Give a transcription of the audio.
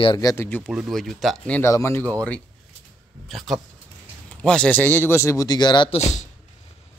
Harga 72 juta. Ini dalaman juga ori. Cakep. Wah, cc-nya juga 1300.